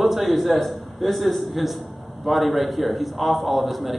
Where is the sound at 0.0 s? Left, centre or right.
Centre.